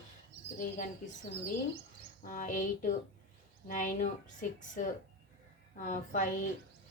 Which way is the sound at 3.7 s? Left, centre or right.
Left.